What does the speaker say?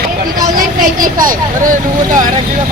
2025.